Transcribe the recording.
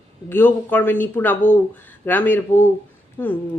গৃহকর্মে নিপুণা বউ, গ্রামের বউ।